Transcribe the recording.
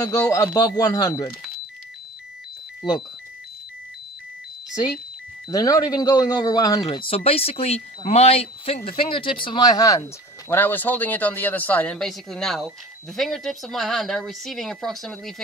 Go above 100. Look. See? They're not even going over 100. So basically, the fingertips of my hand, when I was holding it on the other side, and basically now, the fingertips of my hand are receiving approximately